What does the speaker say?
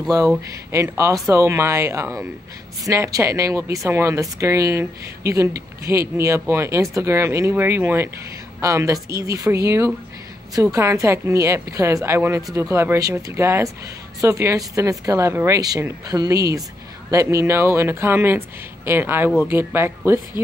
Below, and also my Snapchat name will be somewhere on the screen. You can hit me up on Instagram, anywhere you want. That's easy for you to contact me at, because I wanted to do a collaboration with you guys. So if you're interested in this collaboration, please let me know in the comments and I will get back with you.